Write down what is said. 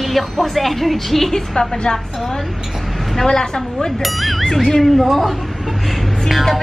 Ko po sa energy, si Papa Jackson, nawala sa mood, si Jimbo, si